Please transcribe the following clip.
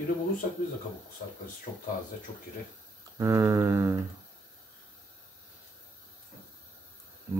İri bulursak biz de kabuklu saklarız. Çok taze, çok iri.